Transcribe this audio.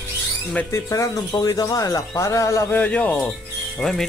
Me estoy esperando un poquito más, las paras las veo yo. A ver, mira.